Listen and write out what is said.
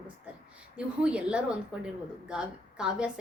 ಮೂಡಿಸ್ತಾರೆ. ನೀವು ಎಲ್ಲರೂ ಅಂದ್ಕೊಂಡಿರ್ಬೋದು ಕಾವ್ಯ.